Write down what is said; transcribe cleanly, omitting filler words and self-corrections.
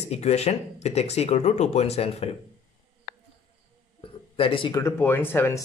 Equation with x equal to 2.75, that is equal to 0.7.